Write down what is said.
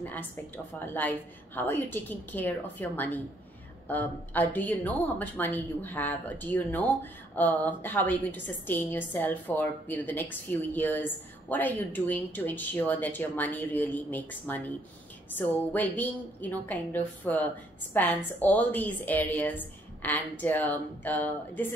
Aspect of our life. How are you taking care of your money? Do you know how much money you have? Do you know how are you going to sustain yourself for the next few years? What are you doing to ensure that your money really makes money? So well-being, kind of spans all these areas, and this